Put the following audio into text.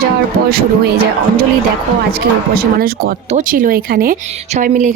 যাওয়ার পর শুরু হয়ে যায় অঞ্জলি। দেখো আজকের উপবাসী মানুষ কত ছিল এখানে, সবাই মিলে।